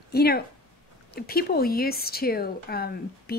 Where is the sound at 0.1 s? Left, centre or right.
Left.